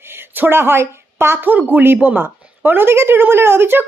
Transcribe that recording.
ছোড়া হয় পাথর, গুলি, বোমা। অন্যদিকে তৃণমূলের অভিযোগ,